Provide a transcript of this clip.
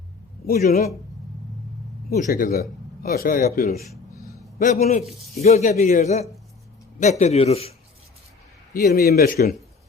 Ucunu bu şekilde aşağı yapıyoruz. Ve bunu gölge bir yerde bekletiyoruz. 20-25 gün.